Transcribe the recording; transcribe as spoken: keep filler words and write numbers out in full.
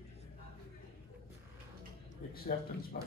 Acceptance by